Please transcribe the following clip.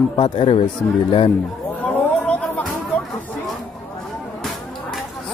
4 RW 9.